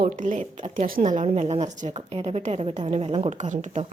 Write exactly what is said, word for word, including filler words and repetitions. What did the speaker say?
ബോട്ടിൽ അത്യാവശ്യം നല്ലോണം വെള്ളം നിറച്ച് വെക്കും. ഇടവിട്ട് ഇടവിട്ട് അവന് വെള്ളം കൊടുക്കാറുണ്ട് കേട്ടോ.